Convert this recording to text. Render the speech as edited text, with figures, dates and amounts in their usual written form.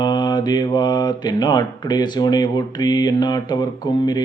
தேவா. தென்னாட்டுடைய சிவனை போற்றி, எந்நாட்டவர்க்கும்.